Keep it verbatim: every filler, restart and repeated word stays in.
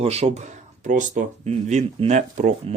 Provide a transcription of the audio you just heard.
Щоб просто він не промок.